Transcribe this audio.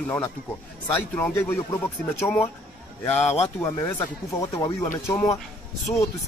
Unaona tuko saa hii tunaongea hivyo, hiyo Probox imechomwa ya watu wameweza kukufa wote wawili wamechomwa, so.